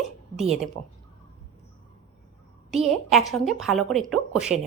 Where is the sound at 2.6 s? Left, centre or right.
Centre.